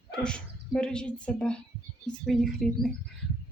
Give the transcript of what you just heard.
Тож бережіть себе і своїх рідних.